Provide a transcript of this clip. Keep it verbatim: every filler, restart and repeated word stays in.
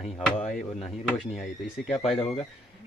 ही हवा आए और ना ही रोशनी आए। तो इससे क्या फ़ायदा होगा?